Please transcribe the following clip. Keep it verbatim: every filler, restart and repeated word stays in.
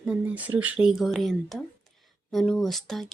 ನನ್ನ ಹೆಸರು ಶ್ರೀ ಗೌರಿ ಅಂತ. ನಾನು ಹೊಸ್ದಾಗಿ.